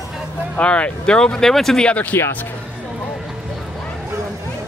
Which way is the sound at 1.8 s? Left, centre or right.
Left.